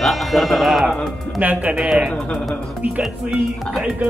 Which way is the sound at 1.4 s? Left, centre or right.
Right.